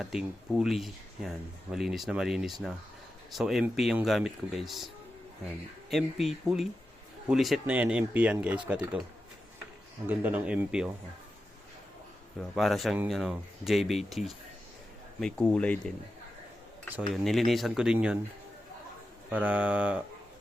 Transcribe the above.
Ating pulley. Yan, malinis na malinis na. So MP yung gamit ko, guys. Yan. MP pulley. Pulley set na yan, MP yan, guys, pati ito. Ang ganda ng MP, oh. Diba? Para siyang ano, JBT. May kulay din. So yun, nilinisan ko din yun para.